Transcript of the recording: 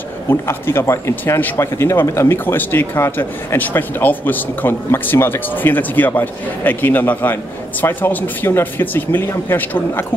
Und 8 GB internen Speicher, den ihr aber mit einer MicroSD-Karte entsprechend aufrüsten könnt. Maximal 64 GB gehen dann da rein. 2440 mAh Akku.